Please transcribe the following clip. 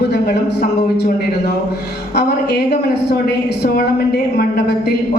അത്ഭുതങ്ങളും സംഭവിച്ചുകൊണ്ടിരുന്നു. അവർ ഏകമനസ്സോടെ സോളമന്റെ മണ്ഡപത്തിൽ.